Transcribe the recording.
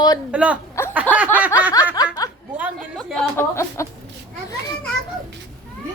Hello. Buang gini siya oh.